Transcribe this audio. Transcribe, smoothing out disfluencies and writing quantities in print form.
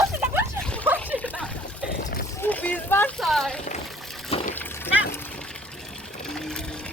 ও ভিজবার চায়। না।